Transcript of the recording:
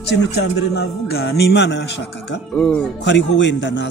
Ikintu cya mbere navuga ni Imana yashakaga ko ariho wenda.